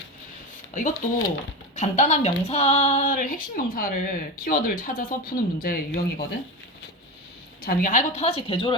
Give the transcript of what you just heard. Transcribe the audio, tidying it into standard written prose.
이것도 간단한 명사를, 핵심 명사를, 키워드를 찾아서 푸는 문제 유형이거든. 자, 이게 이것도 하나씩 대조를.